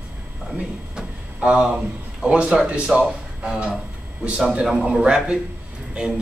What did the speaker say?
By me. I want to start this off with something. I'm gonna rap it, and